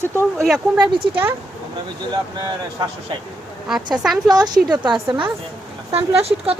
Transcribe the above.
তো ইয়া কুমড়ার বিচিটা? কুমড়া বীজ হলো আপনার 760। আচ্ছা, সানফ্লাওয়ার সিডও তো আছে না? সানফ্লাওয়ার সিড কত?